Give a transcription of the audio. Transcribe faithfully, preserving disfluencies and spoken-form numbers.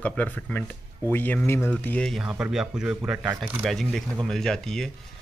Coupler fitment O E M भी मिलती है। यहाँ पर भी आपको जो है पूरा टाटा की बैजिंग देखने को मिल जाती है।